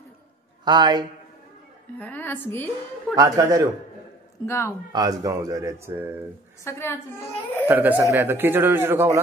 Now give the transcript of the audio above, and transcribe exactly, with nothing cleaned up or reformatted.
हाय, आज कहाँ जा रहे हो? गाँव। आज गाँव जा रहे। तड़का सकरिया तो खिचड़ो विचड़ो खाओ।